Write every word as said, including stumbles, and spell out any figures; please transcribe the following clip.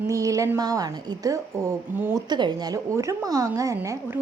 നീലൻ മാവാണ്. ഇത് മൂത്ത് കഴിഞ്ഞാൽ ഒരു മാങ്ങ തന്നെ ഒരു.